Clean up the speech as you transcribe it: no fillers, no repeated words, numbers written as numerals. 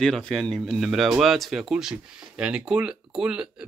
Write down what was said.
راه فيها النمراوات، فيها كلشي، يعني كل.